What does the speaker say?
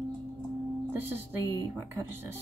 This is the, what coat is this?